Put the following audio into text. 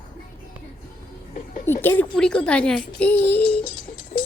이 계속 뿌리고 다녀야지.